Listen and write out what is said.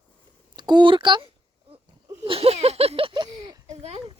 Курка. Зараз.